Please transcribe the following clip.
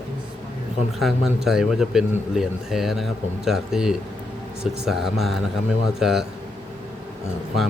ค่อนข้างมั่นใจว่าจะเป็นเหรียญแท้นะครับผมจากที่ ศึกษามานะครับ ไม่ว่าจะ ความ